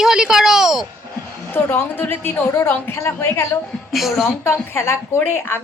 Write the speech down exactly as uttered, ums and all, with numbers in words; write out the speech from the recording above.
হোলি করো। তো রং দোলের দিন ওরও রং খেলা হয়ে গেল। তো রং টং খেলা করে আমি।